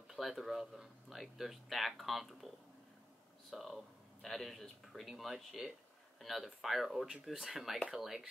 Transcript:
Plethora of them. Like, they're that comfortable. So that is just pretty much it. Another fire Ultraboost in my collection.